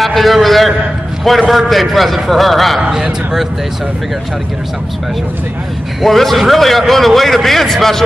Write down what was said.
Happy over there. Quite a birthday present for her, huh? Yeah, it's her birthday, so I figured I'd try to get her something special. Well, this is really on the way to being special.